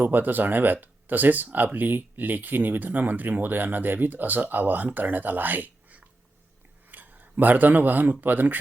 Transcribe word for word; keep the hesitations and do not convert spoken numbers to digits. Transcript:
स्वरूपातच आणाव्यात, तसेच आपली लेखी निवेदनं मंत्री महोदयांना द्यावीत असं आवाहन करण्यात आलं आहे. भारतानं वाहन उत्पादन.